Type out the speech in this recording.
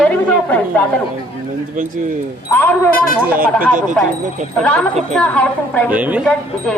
ఎనిమిదవ ప్రైజ్ దాతలు మంచి మంచి 6,116 రూపాయలు. Ramakrishna housing private limited, Vijayawada.